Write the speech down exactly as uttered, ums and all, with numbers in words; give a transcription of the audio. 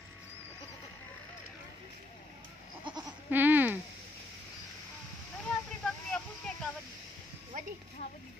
हम्म। अपनी बकरी पूछे का वडी वडी। हां वडी।